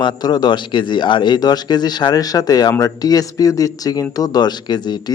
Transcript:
মাত্র 10 কেজি। আর এই 10 কেজি সারের সাথে আমরা টিএসপিও দিচ্ছি কিন্তু 10 কেজি।